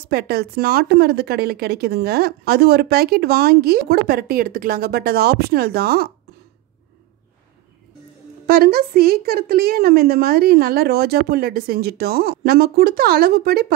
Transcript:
Petals நாட்டு மருந்து கடையில் கிடைக்குதுங்க. அது ஒரு பேக்கெட் வாங்கி கூட பெரட்டி எடுத்துக்கலாங்க. பட் அது ஆப்ஷனல் தான். பாருங்க, சீக்கிரத்துலேயே நம்ம இந்த மாதிரி நல்லா ரோஜா பூ லட்டு செஞ்சிட்டோம். நம்ம கொடுத்த அளவுப்படி.